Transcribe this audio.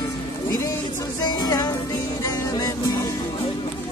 Die Wege zu sehen, die der Mensch.